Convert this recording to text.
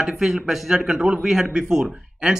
Artificial pesticide control we had before, and